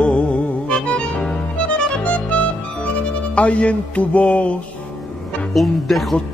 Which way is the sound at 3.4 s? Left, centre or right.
Left.